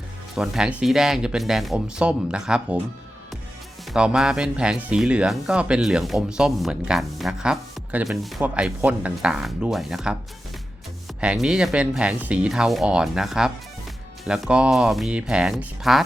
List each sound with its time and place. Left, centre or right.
0.3 s speech: centre
3.9 s speech: centre
11.2 s speech: centre